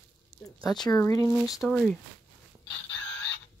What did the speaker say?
Thought you were reading me a story.